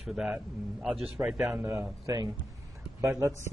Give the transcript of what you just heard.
For that, and I'll just write down the thing. But let's